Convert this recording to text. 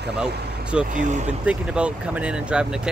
Come out. So if you've been thinking about coming in and driving a